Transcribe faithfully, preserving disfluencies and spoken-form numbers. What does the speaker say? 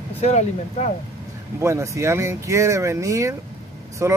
Ser alimentada. Bueno, si alguien quiere venir, solo